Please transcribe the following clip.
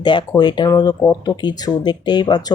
দেখো এটার মধ্যে কত কিছু দেখতেই পাচ্ছ।